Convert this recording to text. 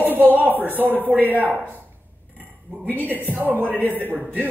Multiple offers sold in 48 hours. We need to tell them what it is that we're doing.